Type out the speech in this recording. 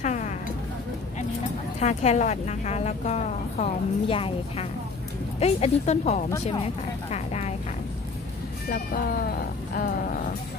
ค่ะ อันนี้นะคะ ค่ะแครอทนะคะ แล้วก็หอมใหญ่ค่ะ เอ้ย อันนี้ต้นหอมใช่ไหมคะค่ะได้ค่ะ แล้วก็